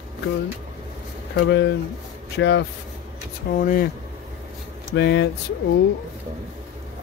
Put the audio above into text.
Good. Kevin, Jeff, Tony, Vance, ooh. Tony.